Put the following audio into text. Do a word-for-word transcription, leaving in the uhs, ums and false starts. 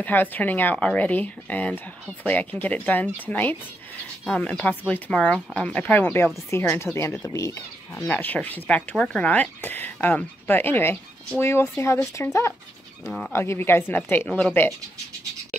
With how it's turning out already, and hopefully I can get it done tonight, um, and possibly tomorrow. Um, I probably won't be able to see her until the end of the week. I'm not sure if she's back to work or not. Um, but anyway, we will see how this turns out. I'll, I'll give you guys an update in a little bit.